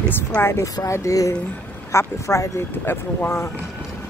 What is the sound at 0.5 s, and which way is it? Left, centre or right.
Speech, left.